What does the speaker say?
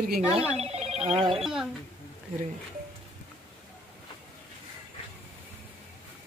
இருக்கீங்க. இருங்க.